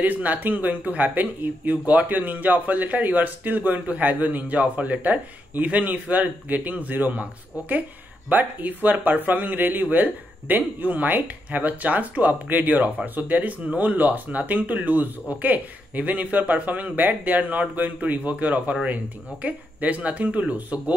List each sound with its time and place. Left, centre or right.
0.0 s speech: right